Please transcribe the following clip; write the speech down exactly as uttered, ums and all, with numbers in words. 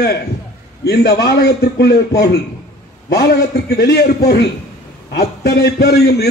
இந்த வானகத்திற்குள்ளே இருப்பவர்கள், வானகத்திற்கு வெளியே இருப்பவர்கள் அத்தனை பேரையும்.